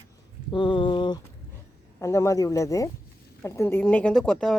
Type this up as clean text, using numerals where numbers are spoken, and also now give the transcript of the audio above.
அந்த மாதிரி உள்ளது. அடுத்து இந்த இன்றைக்கி வந்து கொத்தவரை.